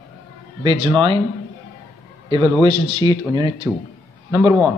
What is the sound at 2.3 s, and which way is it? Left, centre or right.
Speech, centre.